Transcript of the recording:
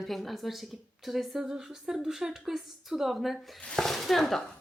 Piękne, ale zobaczcie, jakie tutaj serduszeczko jest cudowne. Kupiłam to.